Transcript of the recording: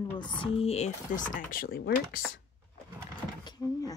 We'll see if this actually works. Okay, I